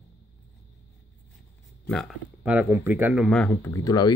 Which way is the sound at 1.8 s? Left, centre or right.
Centre.